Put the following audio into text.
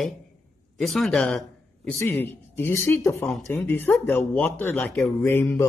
This one, you see, did you see the fountain? This one, the water like a rainbow.